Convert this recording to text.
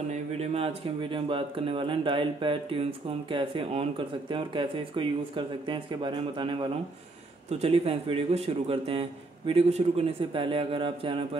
नई वीडियो में आज के वीडियो में बात करने वाले हैं dial pad tunes को हम कैसे ऑन कर सकते हैं और कैसे इसको यूज़ कर सकते हैं, इसके बारे में बताने वाला हूं। तो चलिए फ्रेंड्स, वीडियो को शुरू करते हैं। वीडियो को शुरू करने से पहले अगर आप चैनल पर